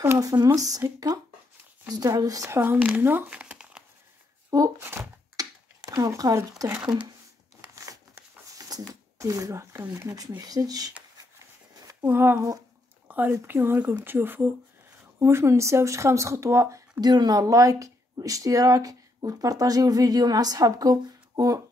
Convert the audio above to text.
في النص هكا، تزيدوا عاودوا تفتحوها من هنا، و ها القارب تاعكم ديروا هكا من هنا باش ما يفسدش. وها هو قارب كيما راكم تشوفوا. ومش ما ننساوش خامس خطوة، ديروا لنا لايك والاشتراك وتبارطاجيو الفيديو مع أصحابكم.